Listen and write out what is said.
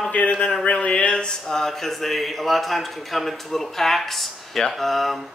Complicated than it really is, because they a lot of times can come into little packs. Yeah.